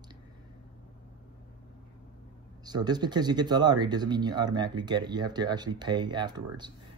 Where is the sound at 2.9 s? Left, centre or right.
Centre.